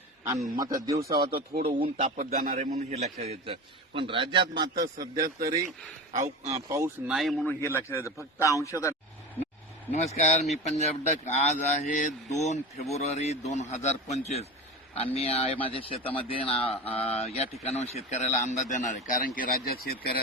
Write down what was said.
आणि मात्र दिवसा तर थोडं ऊन तापत जाणार आहे म्हणून हे लक्षात घ्यायचं. पण राज्यात मात्र सध्या तरी पाऊस नाही म्हणून हे लक्षात घ्यायचं, फक्त अंशतः. नमस्कार, मी पंजाब डख. आज आहे 2 फेब्रुवारी 2025 आणि मी आहे माझ्या शेतामध्ये. या ठिकाणाहून शेतकऱ्याला अंदाज देणार आहे, कारण की राज्यात शेतकऱ्या.